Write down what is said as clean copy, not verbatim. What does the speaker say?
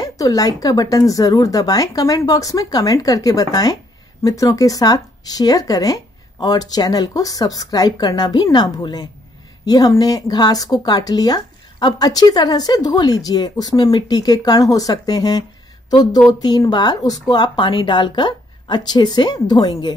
तो लाइक का बटन जरूर दबाएं, कमेंट बॉक्स में कमेंट करके बताएं, मित्रों के साथ शेयर करें और चैनल को सब्सक्राइब करना भी ना भूलें। ये हमने घास को काट लिया। अब अच्छी तरह से धो लीजिए, उसमें मिट्टी के कण हो सकते हैं तो 2-3 बार उसको आप पानी डालकर अच्छे से धोएंगे।